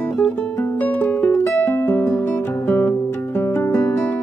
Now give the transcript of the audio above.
(no speech)